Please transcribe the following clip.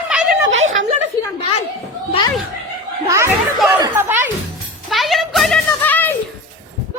মাইরেন না ভাই, হামলাটা ফিরান ভাই, ভাই, ভাই, এরকম কইরেন না ভাই, ভাই, এরকম কইরেন না ভাই।